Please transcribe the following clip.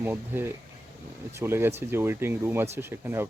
মধ্যে চলে গেছি, যে ওয়েটিং রুম আছে সেখানে।